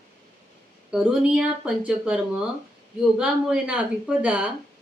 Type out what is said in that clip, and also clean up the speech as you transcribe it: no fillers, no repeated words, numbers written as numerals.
करुनिया पंचकर्म योगामुळे ना विपदा.